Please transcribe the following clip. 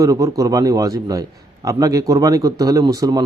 উপর কোরবানি ওয়াজিব নয়। আপনাকে কোরবানি করতে হলে মুসলমান।